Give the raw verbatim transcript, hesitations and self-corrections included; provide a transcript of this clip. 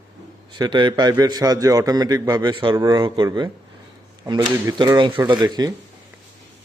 সেটা এই পাইপের সাহায্যে অটোমেটিকভাবে সরবরাহ করবে। আমরা যদি ভিতরের অংশটা দেখি।